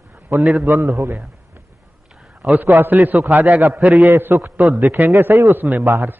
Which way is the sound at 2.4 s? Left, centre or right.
Right.